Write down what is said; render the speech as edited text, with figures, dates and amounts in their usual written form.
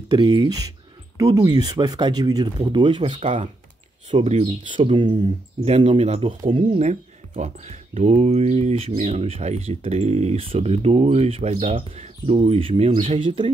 3. Tudo isso vai ficar dividido por 2, vai ficar sobre um denominador comum, né? Ó, 2 menos raiz de 3 sobre 2 vai dar 2 menos raiz de 3.